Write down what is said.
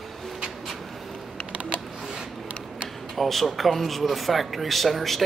Also comes with a factory center stand.